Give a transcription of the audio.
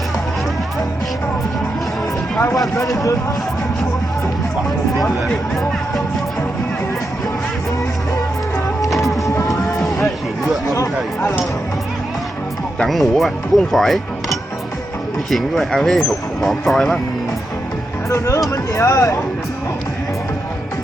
I was very good. ฝังลงดินเลย ขิงด้วยเอาไม่ใช่ หนังหมูอ่ะ กุ้งฝอย มีขิงด้วย เอาให้หอมซอยมั้ง Đồ nướng không anh chị ơi?